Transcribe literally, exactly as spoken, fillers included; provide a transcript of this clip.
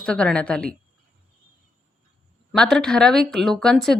करण्यात आली. मात्र ठराविक लोकांचे.